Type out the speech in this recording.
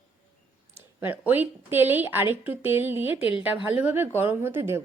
এবার ওই তেলেই আরেকটু তেল দিয়ে তেলটা ভালোভাবে গরম হতে দেব।